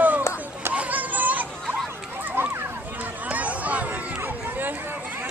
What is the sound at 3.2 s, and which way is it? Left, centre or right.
Run, right.